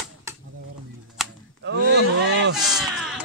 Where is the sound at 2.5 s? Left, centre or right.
Centre.